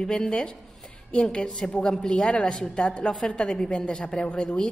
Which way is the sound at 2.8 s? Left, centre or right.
Left.